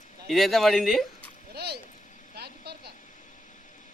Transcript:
ఇదైతే పడింది.